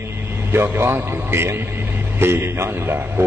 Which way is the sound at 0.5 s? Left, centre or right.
Right.